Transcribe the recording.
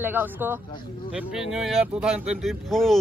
मिलेगा उसको। Happy New Year 2024.